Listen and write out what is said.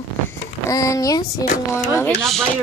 And yes, here's more rubbish.